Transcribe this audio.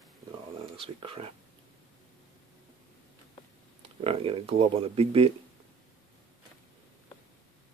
Oh, that looks a bit crap. Alright, I'm going to glob on a big bit.